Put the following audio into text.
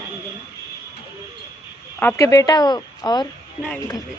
आपके बेटा और नहीं।